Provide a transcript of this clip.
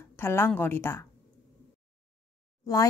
달랑거리다.